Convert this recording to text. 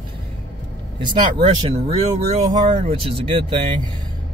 It's not rushing real, real hard, which is a good thing.